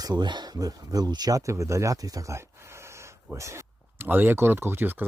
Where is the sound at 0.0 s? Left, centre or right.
Right.